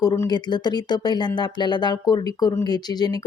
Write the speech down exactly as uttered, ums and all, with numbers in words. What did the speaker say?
करून घेतलं. तर इथं पहिल्यांदा आपल्याला डाळ कोरडी करून घ्यायची, जेणेकरून.